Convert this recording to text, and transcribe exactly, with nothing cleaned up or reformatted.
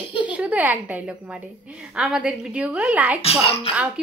শুধু এক ডায়লগ মারে। আমাদের ভিডিওগুলো লাইক।